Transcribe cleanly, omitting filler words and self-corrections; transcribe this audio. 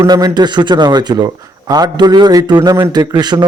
টুর্নামেন্টের সূচনা হয়েছিল। ৮ দলীয় এই টুর্নামেন্টে কৃষ্ণনগর।